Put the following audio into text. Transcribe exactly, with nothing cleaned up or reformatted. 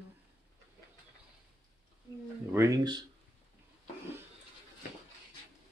The rings.